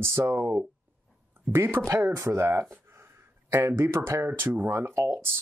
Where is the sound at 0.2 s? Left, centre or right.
Right.